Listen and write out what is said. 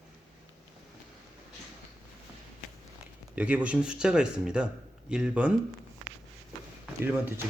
여기 보시면 숫자가 있습니다. 1번, 1번 뒤쪽.